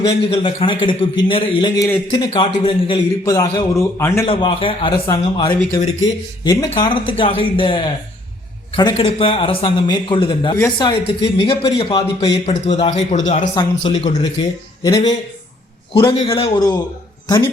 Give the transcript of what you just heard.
விலங்குகளோட கணக்கெடுப்பு பின்னர் இலங்கையில் எத்தனை காட்டு விலங்குகள் இருப்பதாக ஒரு அண்ணளவாக அரசாங்கம் அறிவிக்கவிருக்கு. என்ன காரணத்துக்காக இந்த கணக்கெடுப்பை அரசாங்கம் மேற்கொள்ளுதென்றால் விவசாயத்துக்கு மிகப்பெரிய பாதிப்பை ஏற்படுத்துவதாக இப்பொழுது அரசாங்கம் சொல்லிக் கொண்டிருக்கு. எனவே குரங்குகளை ஒரு தனி